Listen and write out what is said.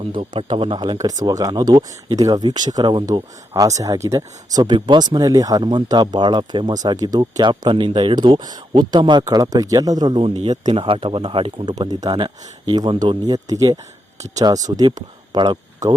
ಒಂದು ಪಟ್ಟವನ್ನು ಅಲಂಕರಿಸುವಾಗ ಅನ್ನೋದು ಇದೀಗ ವೀಕ್ಷಕರ ಒಂದು ಆಸೆ ಆಗಿದೆ. So big boss ಮನೆಯಲ್ಲಿ ಹನುಮಂತ ಬಹಳ ಫೇಮಸ್ ಆಗಿದ್ದು, ಕ್ಯಾಪ್ಟನ್ನಿಂದ ಹಿಡಿದು ಉತ್ತಮ ಕಳಪೆ ಎಲ್ಲದರಲ್ಲೂ ನಿಯತ್ತಿನ ಆಟವನ್ನು ಆಡಿಕೊಂಡು ಬಂದಿದ್ದಾನೆ. ಈ ಒಂದು ನಿಯತ್ತಿಗೆ ಕಿಚ್ಚ ಸುದೀಪ್ ಬಹಳ ಗೌರವ.